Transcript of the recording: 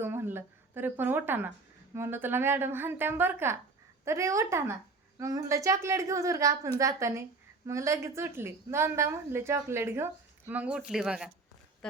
म्हणलं तरी पण उठा ना. म्हणलं तुला मॅडम हाणत्या बरं का, तरी उठा ना. मग म्हणलं चॉकलेट घेऊ दुर्गा आपण जाताना. मग लगेच उठली. दोनदा म्हणलं चॉकलेट घेऊ, मग उठली बघा. तर.